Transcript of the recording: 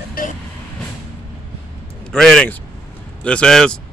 Greetings. This is